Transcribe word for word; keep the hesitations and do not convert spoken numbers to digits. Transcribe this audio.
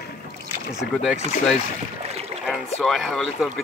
It's a good exercise, and so I have a little bit.